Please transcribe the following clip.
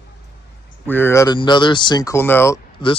We are at another sinkhole now. This